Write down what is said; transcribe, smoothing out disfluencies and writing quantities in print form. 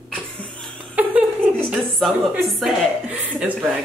He's just so upset. It's fine.